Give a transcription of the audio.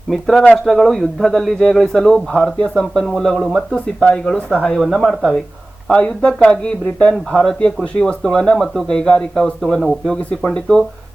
ಮಿತ್ರ ರಾಷ್ಟ್ರಗಳು ಯುದ್ಧದಲ್ಲಿ ಜಯಗಳಿಸಲು ಭಾರತೀಯ ಸಂಪನ್ಮೂಲಗಳು ಮತ್ತು ಸಿಪಾಯಿಗಳು ಸಹಾಯವನ್ನು ಮಾಡ್ತವೆ. ಆ ಯುದ್ಧಕ್ಕಾಗಿ ಬ್ರಿಟನ್ ಭಾರತೀಯ ಕೃಷಿ ವಸ್ತುಗಳನ್ನು ಮತ್ತು ಕೈಗಾರಿಕಾ ವಸ್ತುಗಳನ್ನು ಉಪಯೋಗಿಸಿಕೊಂಡಿತು.